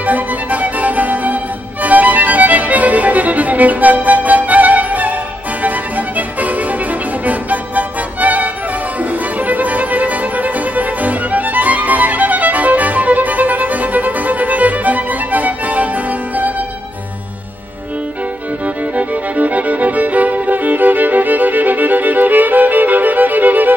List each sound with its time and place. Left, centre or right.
0.0 s music: right
18.9 s music: right